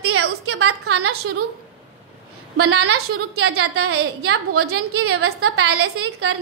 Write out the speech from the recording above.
है। उसके बाद खाना बनाना शुरू किया जाता है या भोजन की व्यवस्था पहले से ही कर।